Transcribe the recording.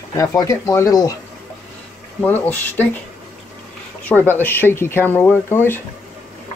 Now if I get my little stick, sorry about the shaky camera work, guys.